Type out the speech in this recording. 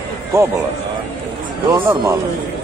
Kobola? Je ono normalno?